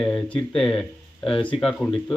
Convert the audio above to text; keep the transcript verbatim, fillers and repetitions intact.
ಚಿರತೆ ಸಿಕ್ಕಾಕೊಂಡಿತ್ತು.